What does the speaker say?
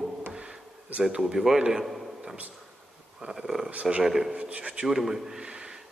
За это убивали, там, сажали в тюрьмы.